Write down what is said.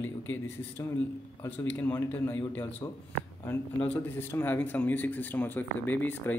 Okay, the system will also we can monitor in IoT also, and also the system having some music system also. If the baby is cry,